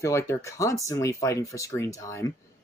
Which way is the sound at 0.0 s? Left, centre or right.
Centre.